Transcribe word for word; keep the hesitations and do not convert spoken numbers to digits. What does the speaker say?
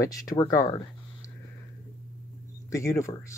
Which to regard the universe.